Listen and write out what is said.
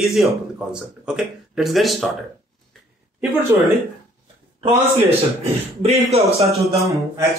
Easy అవుతుంది concept. Okay, let's get started. ఇప్పుడు చూడండి, ట్రాన్స్లేషన్ బ్రీఫ్ గా ఒకసారి చూద్దాము.